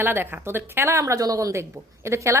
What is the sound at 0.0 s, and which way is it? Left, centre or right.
Speech, right.